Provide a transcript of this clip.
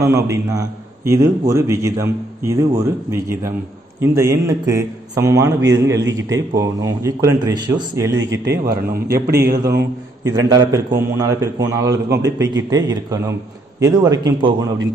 அப்படின்னா இது ஒரு விகிதம், இது ஒரு விகிதம். இந்த எண்ணுக்கு சமமான விகிதங்கள் எழுதிக்கிட்டே போகணும். ஈக்குவலன்ட் ரேஷியோஸ் எழுதிக்கிட்டே வரணும். எப்படி எழுதணும்? இது ரெண்டால பெருக்கும், மூணால பெருக்கும், நாலால பெருக்கும், அப்படியே போய்கிட்டே இருக்கணும். எது வரைக்கும் போகணும் அப்படின்னு.